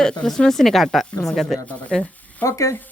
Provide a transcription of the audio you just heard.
ക്രിസ്മസിന് കാട്ടാം നമുക്കത്. ഓക്കെ.